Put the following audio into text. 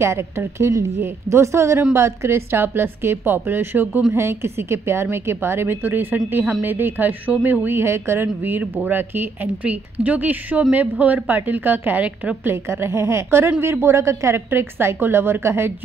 Character के लिए। दोस्तों अगर हम बात करें स्टार प्लस के पॉपुलर शो गुम है किसी के प्यार में के बारे में, तो रिसेंटली हमने देखा शो में हुई है करणवीर बोरा की एंट्री, जो कि शो में भंवर पाटिल का कैरेक्टर प्ले कर रहे हैं। करणवीर बोरा का कैरेक्टर एक साइको लवर का है,